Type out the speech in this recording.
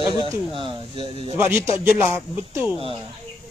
Lagu tu. Ha, ya. Sebab dio tok jelah betul. Ha.